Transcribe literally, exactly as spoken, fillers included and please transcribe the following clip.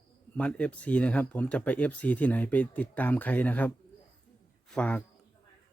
มัด FC นะครับ ผมจะไป FC ที่ไหนไปติดตามใครนะครับ ฝาก